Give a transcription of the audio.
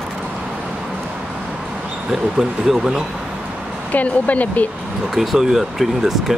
Is it open? Is it open now? Can open a bit. Okay, so you are treating the scab.